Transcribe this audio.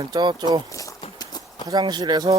저쪽 화장실에서.